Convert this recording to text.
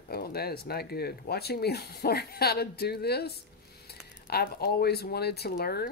Oh, that is not good. Watching me learn how to do this. I've always wanted to learn.